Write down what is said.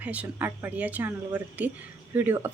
Fashion Atpadi या चॅनलवरती video.